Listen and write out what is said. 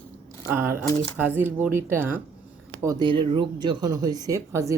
আর আমি ফাজিল বড়িটা ওদের রোগ যখন হয়েছে ফাজিল।